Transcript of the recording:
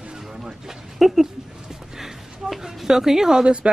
Phil, can you hold this back?